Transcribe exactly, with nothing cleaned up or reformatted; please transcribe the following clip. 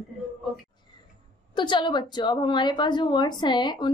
Okay, तो चलो बच्चों, अब हमारे पास जो वर्ड्स हैं उन।